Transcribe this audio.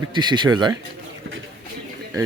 বিক্রি শেষ হয়ে যায়।